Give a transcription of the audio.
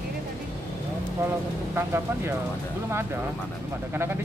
Kalau untuk tanggapan ya belum ada. Karena kan dia